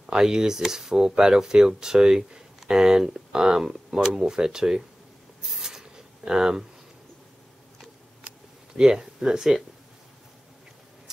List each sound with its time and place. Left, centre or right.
0.0 s speech: centre
5.4 s writing: centre
8.7 s speech: centre